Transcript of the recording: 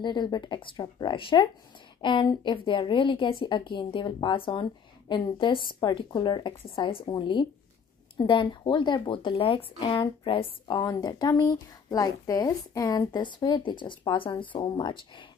Little bit extra pressure. And if they are really gassy, again they will pass on in this particular exercise only. Then hold their both the legs and press on their tummy like this, and this way they just pass on so much.